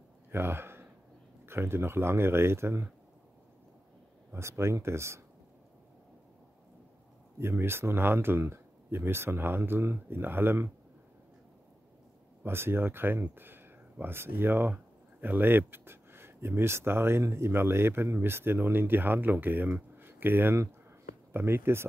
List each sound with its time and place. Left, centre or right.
0.3 s speech: right
4.3 s speech: right
7.3 s speech: right
12.4 s speech: right
19.7 s a sound: right
21.3 s speech: right